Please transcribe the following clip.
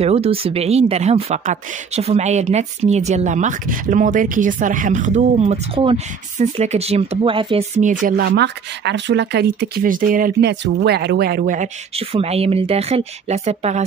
79 درهم فقط. شوفوا معايا البنات السمية ديال la marque، الموديل كيجي صراحة مخدوم متقون، السلسلة كتجي مطبوعة فيها السمية ديال la marque. عرفتوا la qualité كيفاش دايرة البنات؟ واعر واعر واعر. شوفوا معايا من الداخل la séparation.